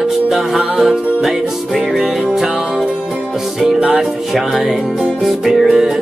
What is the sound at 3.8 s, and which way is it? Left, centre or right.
Music, centre.